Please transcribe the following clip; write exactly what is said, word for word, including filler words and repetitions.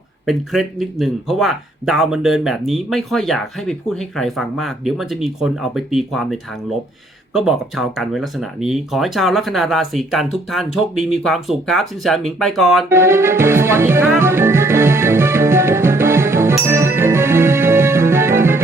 เป็นเคล็ดนิดหนึ่งเพราะว่าดาวมันเดินแบบนี้ไม่ค่อยอยากให้ไปพูดให้ใครฟังมาก เดี๋ยวมันจะมีคนเอาไปตีความในทางลบ ก็บอกกับชาวกันไว้ลักษณะนี้ ขอให้ชาวลัคนาราศีกันทุกท่านโชคดีมีความสุขครับ สินแสหมิงไปก่อน สวัสดีครับ